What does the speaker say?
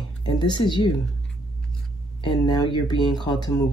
And this is you. And now you're being called to move.